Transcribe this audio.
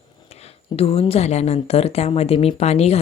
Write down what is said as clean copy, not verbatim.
धुवून झाल्यानंतर त्यामध्ये मी पाणी.